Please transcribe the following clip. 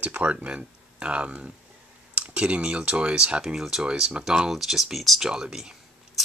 Department, Kiddie Meal toys, Happy Meal toys, McDonald's just beats Jollibee.